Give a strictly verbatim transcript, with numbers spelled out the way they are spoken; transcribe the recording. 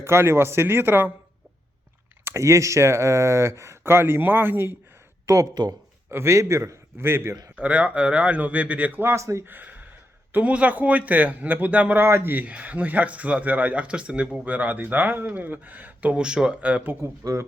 Калієва селітра, є ще е, калій магній. Тобто вибір, вибір, ре, реально вибір є класний. Тому заходьте, не будемо раді. Ну, як сказати раді, а хто ж це не був би радий, да? Тому що е, покуп, е,